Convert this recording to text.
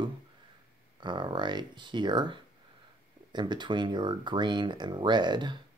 Right here, in between your green and red.